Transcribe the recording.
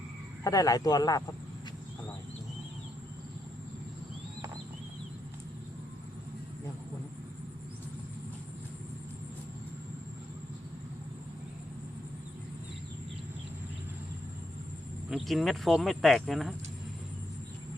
ถ้าได้หลายตัวลาบครับ อร่อย เรื่องของคน มันกินเม็ดโฟมไม่แตกเลยนะฮะ